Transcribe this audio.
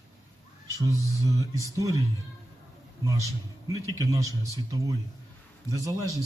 Що з історії нашої, не тільки нашої, а світової, незалежність.